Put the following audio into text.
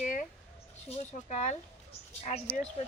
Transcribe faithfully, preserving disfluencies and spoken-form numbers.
শুভ সকাল। আজ বৃহস্পতি।